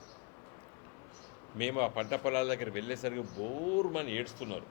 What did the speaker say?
మేము ఆ పంట పొలాల దగ్గర వెళ్ళేసరికి బోరుమని ఏడుస్తున్నారు.